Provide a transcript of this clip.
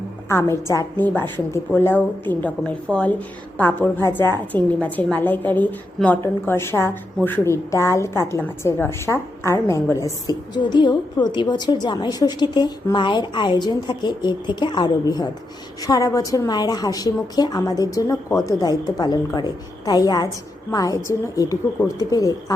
আমের চাটনি, বাসন্তী পোলাও, 3 রকমের ফল, পাঁপড় ভাজা, চিংড়ি মাছের মালাইকারি, মটন কষা, মুসুরির ডাল, কাতলা মাছের রসা আর ম্যাঙ্গো লাস্সি। যদিও প্রতি বছর জামাই ষষ্ঠীতে মায়ের আয়োজন থাকে এর থেকে আরও বৃহৎ। সারা বছর মায়েরা হাসি মুখে আমাদের জন্য কত দায়িত্ব পালন করে, তাই আজ মায়ের জন্য এটুকু করতে পেরে।